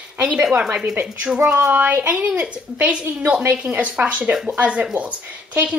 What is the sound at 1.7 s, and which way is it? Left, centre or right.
Child singing, right.